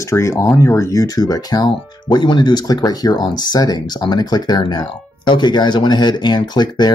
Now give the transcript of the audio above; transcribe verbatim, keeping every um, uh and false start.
History on your YouTube account. What you want to do is click right here on settings. I'm gonna click there now. Okay guys, I went ahead and clicked there.